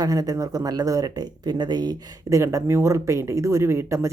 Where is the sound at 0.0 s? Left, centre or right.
Right.